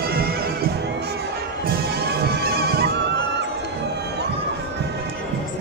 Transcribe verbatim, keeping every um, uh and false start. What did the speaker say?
(no speech)